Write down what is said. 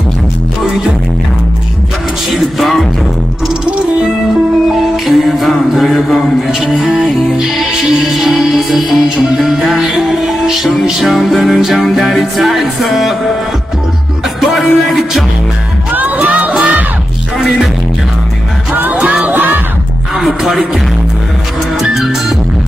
多余的力量，不需要一起的帮助。看远方的月光变成海洋，时间上不在风中等待，生命上不能将代替猜测。I party like a jungle，让你的 I'm a party guy.